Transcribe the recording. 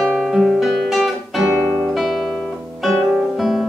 (no speech)